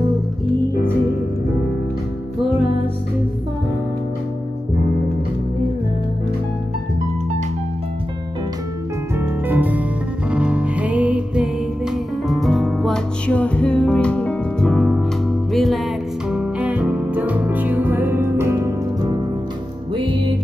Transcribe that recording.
Easy for us to fall in love. Hey baby, what's your hurry? Relax and don't you worry. We're